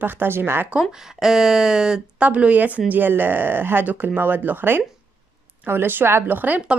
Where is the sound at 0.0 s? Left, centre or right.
Right.